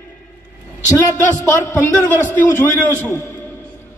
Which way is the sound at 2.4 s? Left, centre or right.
Left.